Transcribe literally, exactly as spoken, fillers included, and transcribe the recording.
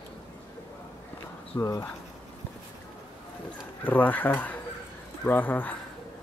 The Raja, Raja.